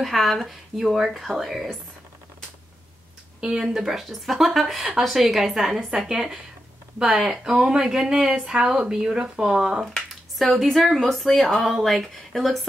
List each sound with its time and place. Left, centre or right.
0.0 s speech: centre
3.3 s speech: centre
3.6 s speech: centre
9.9 s speech: centre